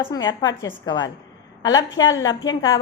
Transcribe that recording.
కోసం ఏర్పాటు చేసుకోవాలి. అలభ్యాలు లభ్యం కావాలి.